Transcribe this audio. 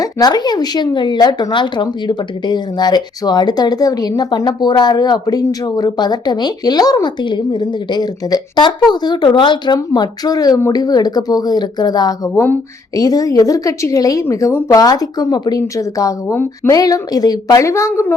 நிறைய விஷயங்கள்ல Donald Trump ஈடுபட்டுக்கிட்டே இருந்தாரு. சோ அடுத்தடுத்து அவர் என்ன பண்ண போறாரு அப்படின்ற ஒரு பதட்டமே எல்லாரும் மத்தியிலையும் இருந்துகிட்டே இருந்தது. தற்போது டொனால்ட் ட்ரம்ப் மற்றொரு முடிவு எடுக்க போக இருக்கிறதாகவும், இது எதிர்க்கட்சிகளை மிகவும் பாதிக்கும் அப்படின்றதுக்காகவும், மேலும் இதை பழிவாங்கும்